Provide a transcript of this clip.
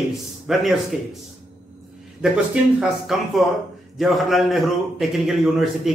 Vernier scales. The question has come for Jawaharlal Nehru Technical University,